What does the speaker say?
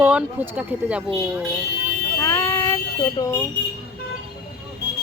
ফুচকা খেতে যাব আর টোটো।